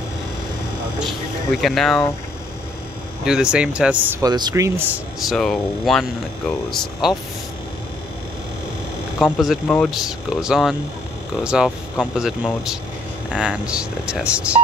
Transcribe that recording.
We can now do the same tests for the screens. So one goes off, composite mode goes on, goes off, composite mode, and the test.